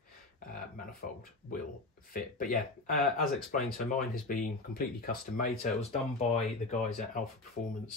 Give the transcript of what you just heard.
manifold will fit. But yeah, as explained, so mine has been completely custom made. So it was done by the guys at Alpha Performance.